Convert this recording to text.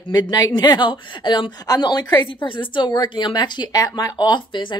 Midnight now, and I'm the only crazy person still working. I'm actually at my office.